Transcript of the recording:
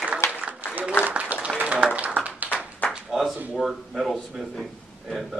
Awesome work, metalsmithing, and